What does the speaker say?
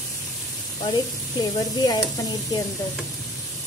और एक फ्लेवर भी आए पनीर के अंदर।